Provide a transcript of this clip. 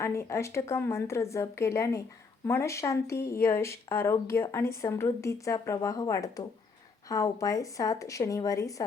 आणि अष्टकम मंत्र जप केल्याने मनशांती, यश, आरोग्य आणि समृद्धीचा प्रवाह वाढतो. हा उपाय 7 शनिवारी.